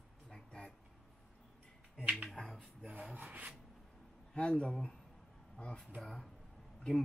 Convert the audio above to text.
like that, and you have the handle of the gimbal.